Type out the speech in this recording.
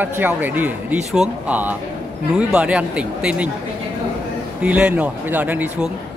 Treo để đi xuống ở núi Bờ Đen, tỉnh Tây Ninh. Đi lên rồi, bây giờ đang đi xuống.